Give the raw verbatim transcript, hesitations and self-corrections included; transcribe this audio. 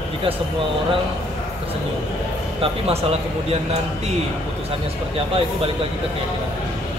Jika semua orang tersenyum. Tapi masalah kemudian nanti putusannya seperti apa itu balik lagi ke keyakinan.